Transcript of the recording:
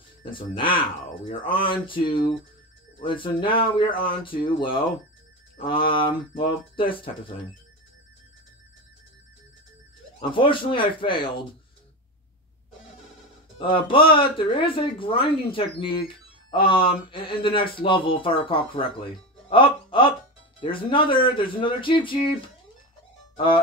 And so now we are on to, well, this type of thing. Unfortunately, I failed. But there is a grinding technique in the next level, if I recall correctly. Up, up. There's another Cheep Cheep.